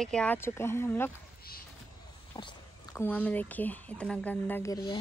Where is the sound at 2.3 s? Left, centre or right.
Centre.